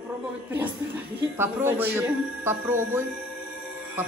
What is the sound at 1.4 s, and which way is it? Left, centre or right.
Speech, centre.